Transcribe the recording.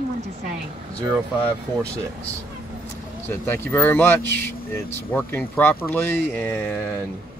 To say. 0546. Said thank you very much. It's working properly and